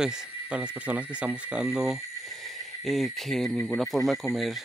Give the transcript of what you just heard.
Pues para las personas que están buscando que ninguna forma de comer.